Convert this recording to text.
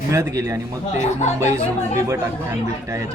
मिळत गेली आणि मग ते मुंबई झू, बिबट आख्यान, बिबट्या ह्याच्या.